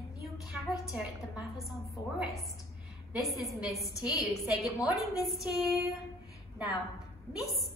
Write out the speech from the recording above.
A new character at the Mathazon Forest. This is Miss Two. Say good morning, Miss Two. Now, Miss